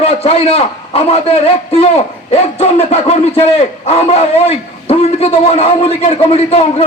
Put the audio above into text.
চাই না। আমাদের একটিও একজন নেতা কর্মী ছেড়ে আমরা ওই দুর্নীতি দমন আওয়ামী লীগের কমিটিতে।